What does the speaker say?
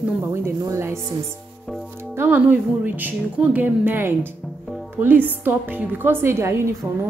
Number wey dem no license. That one no even reach you, you come get mind. Police stop you because say their uniform no.